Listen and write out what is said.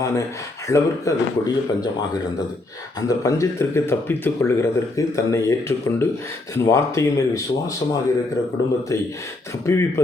அளவிற்கு அது கொடிய பஞ்சமாக இருந்தது. அந்த பஞ்சத்திற்கு தப்பித்துக் கொள்ளுகிறதற்கு தன்னை ஏற்றுக்கொண்டு தன் வார்த்தையின் மேல் விசுவாசமாக இருக்கிற குடும்பத்தை தப்புவிப்ப.